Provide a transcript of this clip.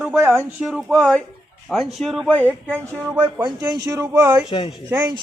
रुपये, 80 रुपये, 80 रुपये, 81 रुपये, 85 रुपये, 86. 86.